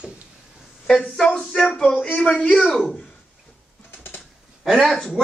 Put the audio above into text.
It's so simple, even you. And that's